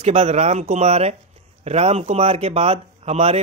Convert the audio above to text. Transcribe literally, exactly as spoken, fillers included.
उसके बाद राम कुमार है, राम कुमार के बाद हमारे।